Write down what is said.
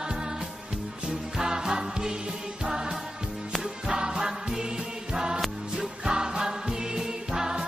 축하합니다. 축하합니다. 축하합니다.